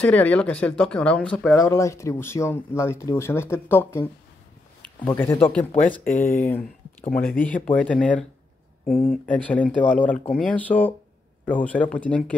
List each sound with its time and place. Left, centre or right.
0.0 s speech: centre
7.1 s speech: left
7.3 s speech: centre